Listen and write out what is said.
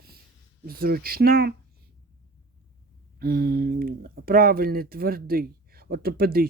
зручна, правильний твердий ортопедичний.